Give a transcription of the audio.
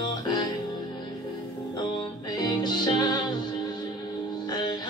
I won't make a sound. I